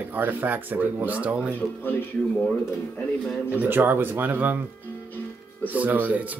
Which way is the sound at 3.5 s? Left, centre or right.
Right.